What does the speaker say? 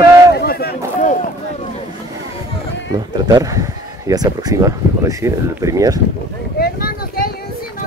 No, tratar, ya se aproxima, ahora sí, el premier.